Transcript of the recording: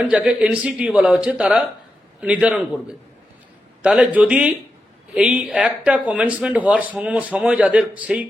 যাকে এনসিটি বলা হচ্ছে, তারা নির্ধারণ করবে। তাহলে যদি এই একটা কমেন্সমেন্ট হওয়ার সময় যাদের সেই